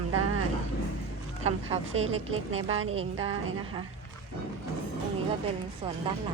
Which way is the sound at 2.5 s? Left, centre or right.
Right.